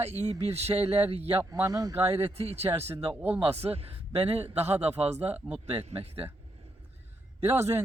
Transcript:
İyi bir şeyler yapmanın gayreti içerisinde olması beni daha da fazla mutlu etmekte. Biraz önce